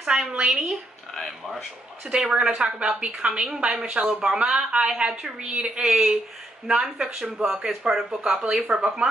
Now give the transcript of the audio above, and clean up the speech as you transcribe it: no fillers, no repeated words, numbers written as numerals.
I'm Lainey. I'm Marshall. Today we're going to talk about Becoming by Michelle Obama. I had to read a nonfiction book as part of Bookopoly for Book Month.